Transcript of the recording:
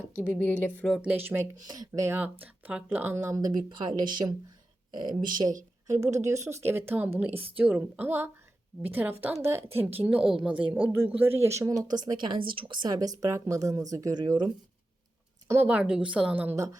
Gibi biriyle flörtleşmek veya farklı anlamda bir paylaşım, bir şey. Hani burada diyorsunuz ki evet tamam bunu istiyorum ama bir taraftan da temkinli olmalıyım. O duyguları yaşama noktasında kendinizi çok serbest bırakmadığınızı görüyorum. Ama var duygusal anlamda.